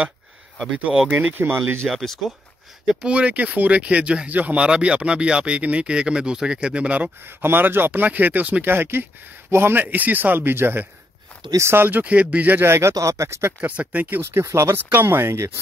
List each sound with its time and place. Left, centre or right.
1.3 s speech: right
2.0 s speech: centre
2.9 s speech: centre; by 12.9 s right
12.9 s speech: right
14.4 s speech: right